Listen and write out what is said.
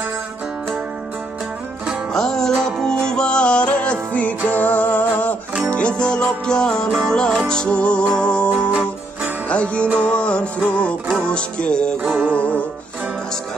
Μα έλα που βαρέθηκα και θέλω πια να αλλάξω, να γίνω άνθρωπος κι εγώ.